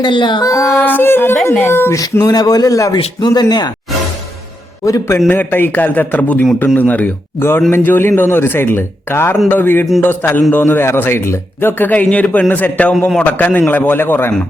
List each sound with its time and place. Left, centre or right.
0.0 s a sound: left
0.4 s singing: left
0.8 s yodeling: left
1.5 s a man's voice: left
2.0 s speech: left
2.9 s speech: left
5.3 s a man's voice: left
7.3 s a man's voice: left
11.9 s a man's voice: left